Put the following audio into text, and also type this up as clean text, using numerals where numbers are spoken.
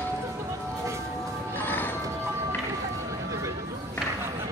(no speech)